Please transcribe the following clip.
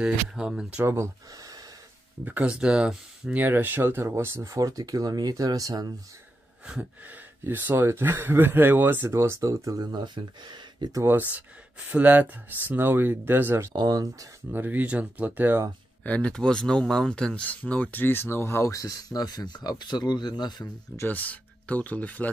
I'm in trouble because the nearest shelter was in 40 kilometers and you saw it where I was, it was totally nothing. It was flat, snowy desert on Norwegian plateau, and it was no mountains, no trees, no houses, nothing, absolutely nothing, just totally flat.